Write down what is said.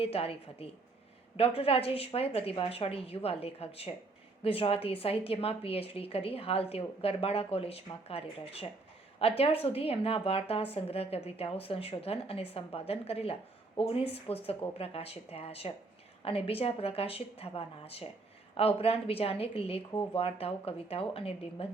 તારીફ હતી. ડૉક્ટર રાજેશભાઈ પ્રતિભાશાળી યુવા લેખક છે. ગુજરાતી સાહિત્યમાં પીએચડી કરી હાલ તેઓ ગરબાડા કોલેજમાં કાર્યરત છે. અત્યાર સુધી એમના વાર્તા સંગ્રહ, કવિતાઓ, સંશોધન અને સંપાદન કરેલા 19 પુસ્તકો પ્રકાશિત થયા છે અને બીજા પ્રકાશિત થવાના છે. આ ઉપરાંત બીજા અનેક લેખો, વાર્તાઓ, કવિતાઓ અને નિબંધ.